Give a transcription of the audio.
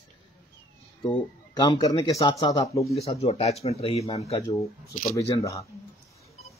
तो काम करने के साथ साथ आप लोगों के साथ जो अटैचमेंट रही, मैम का जो सुपरविजन रहा।